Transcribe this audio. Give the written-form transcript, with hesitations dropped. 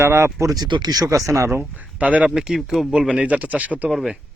যারা পরিচিত কৃষক আছেন আরো, তাদের আপনি কি কেউ বলবেন এই জাতটা চাষ করতে পারবে?